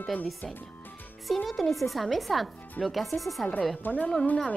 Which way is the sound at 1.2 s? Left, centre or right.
Centre.